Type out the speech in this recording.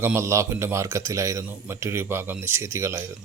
അള്ളാഹുവിന്റെ മാർഗത്തിലായിരുന്നു, മറ്റൊരു വിഭാഗം നിഷേധികളായിരുന്നു.